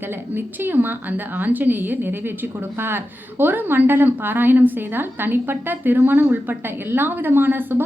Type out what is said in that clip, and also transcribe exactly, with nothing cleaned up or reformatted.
நிச்சயமா அந்த ஆஞ்சநேயர் நிறைவேற்றி கொடுப்பார். ஒரு மண்டலம் பாராயணம் செய்தால் தனிப்பட்ட திருமணம் உள்பட்ட எல்லா விதமான சுப.